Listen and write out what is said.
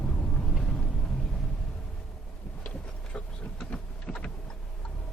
Çok güzel.